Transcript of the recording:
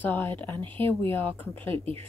Side, and here we are completely